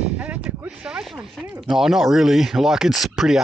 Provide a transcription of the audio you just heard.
That's a good size one too. No, not really. Like, it's pretty